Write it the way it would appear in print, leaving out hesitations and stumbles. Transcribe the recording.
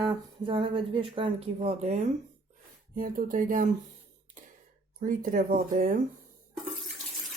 Zalewę dwie szklanki wody. Ja tutaj dam litrę wody.